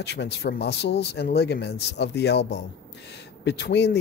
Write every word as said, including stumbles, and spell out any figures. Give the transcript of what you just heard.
Attachments for muscles and ligaments of the elbow. Between the